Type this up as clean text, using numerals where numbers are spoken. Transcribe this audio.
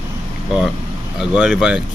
Ó, agora ele vai aqui.